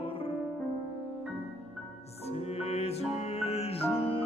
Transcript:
Ses yeux.